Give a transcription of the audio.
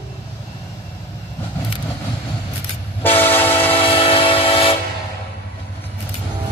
(no speech)